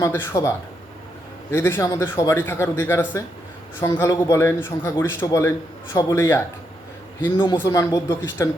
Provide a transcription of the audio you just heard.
আমাদের সবার, এই দেশে আমাদের সবারই থাকার অধিকার আছে। সংখ্যালঘু বলেন, সংখ্যাগরিষ্ঠ বলেন, সকলেই এক। হিন্দু, মুসলমান, বৌদ্ধ, খ্রিস্টান।